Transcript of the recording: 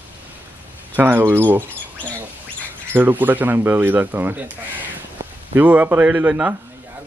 ಚೆನ್ನಾಗವು ಇವು ಎರಡು ಕೂಡ ಚೆನ್ನಾಗಿ ಇದಾಗ್ತವೆ. ಇವು ವ್ಯಾಪಾರ ಹೇಳಿಲ್ವ ಇನ್ನ?